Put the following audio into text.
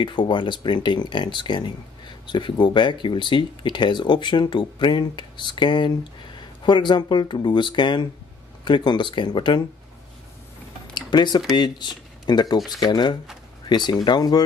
For wireless printing and scanning. So if you go back, you will see it has option to print, scan. For example, to do a scan, click on the scan button, place a page in the top scanner facing downward.